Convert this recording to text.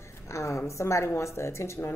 Somebody wants the attention on